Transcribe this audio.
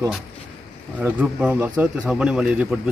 एउटा ग्रुप बनाउनु भएको छ, त्यसमा पनि मैले रिपोर्ट।